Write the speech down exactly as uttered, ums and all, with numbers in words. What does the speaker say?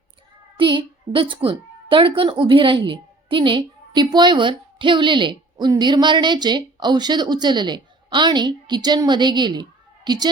ती दचकून तडकन उभी राहिली. तिने टिपॉयवर ठेवलेले उंदीर मारण्याचे औषध उचलले आणि किचनमध्ये गेली. किचन.